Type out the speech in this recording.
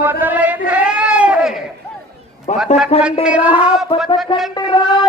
మొదలైంది. బతకండిరా, బతకండిరా.